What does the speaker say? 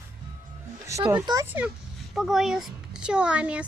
Что? Папа точно поговорил с пчелами?